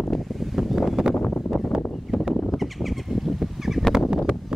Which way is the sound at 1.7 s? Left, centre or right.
Centre.